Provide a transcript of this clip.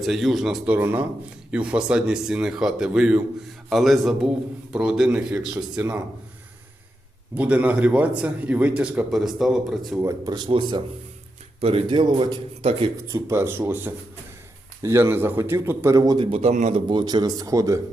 Це южна сторона, і в фасадній стіни хати вивів, але забув про один ефект, що стіна буде нагріватися і витяжка перестала працювати. Прийшлося переділувати, так як цю першу ось я не захотів тут переводити, бо там треба було через сходи.